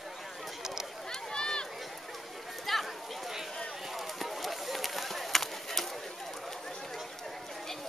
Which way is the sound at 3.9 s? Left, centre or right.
Centre.